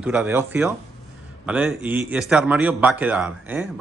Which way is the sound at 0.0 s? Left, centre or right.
Centre.